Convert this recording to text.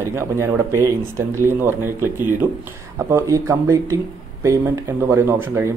അപ്പോൾ ഞാനിവിടെ പേ ഇൻസ്റ്റന്റ്ലി എന്ന് പറഞ്ഞ് ക്ലിക്ക് ചെയ്തു. അപ്പോൾ ഈ കംപ്ലീറ്റിംഗ് പേയ്മെൻറ്റ് എന്ന് പറയുന്ന ഓപ്ഷൻ കഴിയുമ്പോൾ